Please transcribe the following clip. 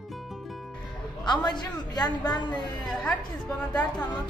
Amacım yani ben herkes bana dert anlatıyor.